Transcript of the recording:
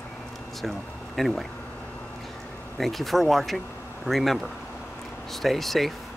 So anyway, thank you for watching. Remember, stay safe.